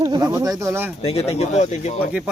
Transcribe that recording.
Salamat, idol, ha. Thank you, thank you po, thank you po.